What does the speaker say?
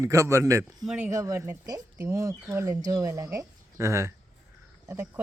ખબર નથી. મને ખબર નથી કઈ, તે હું ખોલે ને જોવેલા કઈ. હા. આ તો.